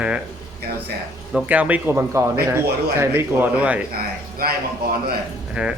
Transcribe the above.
ฮะ แก้วแสบ นกแก้วไม่กลัวมังกรด้วยนะ ไม่กลัวด้วย ใช่ไม่กลัวด้วย ใช่ไล่มังกรด้วย ฮะ